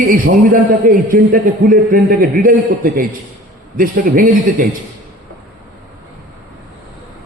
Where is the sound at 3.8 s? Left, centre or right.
Right.